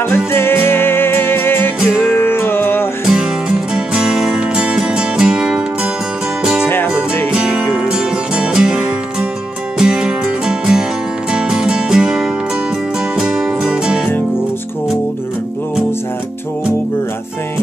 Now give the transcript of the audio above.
Talladega. Talladega. When the wind grows colder and blows October, I think.